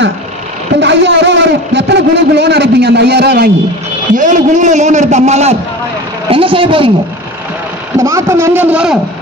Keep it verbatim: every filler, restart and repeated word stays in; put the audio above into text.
இந்த ஐயாயிரம் ரூபாய் வரும். எத்தனை குழுவுக்கு லோன் அடைப்பீங்க? அந்த ஐயாயிரம் ரூபாய் வாங்கி ஏழு குழுவுல லோன் எடுத்த அம்மாலாம் என்ன செய்ய போறீங்க? இந்த மாற்றம் எங்க இருந்து வரும்?